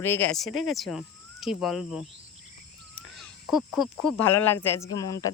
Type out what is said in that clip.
গেছে, দেখেছো কি বলবো। খুব খুব খুব ভালো লাগছে আজকে মনটা।